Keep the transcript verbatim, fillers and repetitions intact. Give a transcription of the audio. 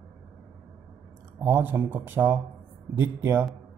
आज हम कक्षा द्वितीय।